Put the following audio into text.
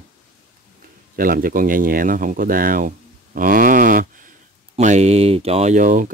Sẽ làm cho con nhẹ nhẹ nó không có đau. Đó, mày cho vô.